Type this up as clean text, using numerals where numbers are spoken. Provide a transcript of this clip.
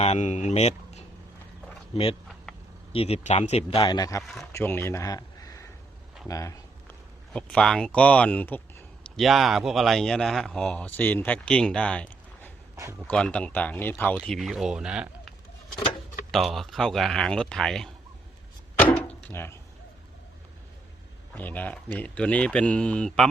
ณเมตร 20-30ได้นะครับ ช่วงนี้นะฮะ นะ พวกฟางก้อนพวก หญ้าพวกอะไรเงี้ยนะฮะห่อซีล packing ได้ อุปกรณ์ต่างๆ นี่เพลา TBO นะฮะ ต่อเข้ากับหางรถไถ นะ นี่นะนี่ตัวนี้เป็นปั๊ม